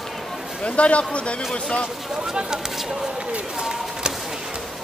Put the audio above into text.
왼다리 앞으로 내밀고 있어.